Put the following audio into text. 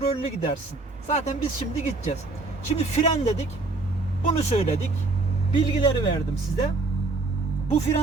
Kontrollü gidersin. Zaten biz şimdi gideceğiz. Şimdi fren dedik. Bunu söyledik. Bilgileri verdim size. Bu fren.